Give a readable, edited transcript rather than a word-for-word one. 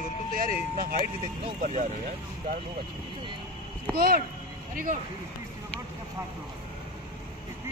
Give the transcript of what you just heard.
तुम तो यार इतना हाइट इतना ऊपर जा रहे हो यार, चार लोग अच्छे। Good, very good.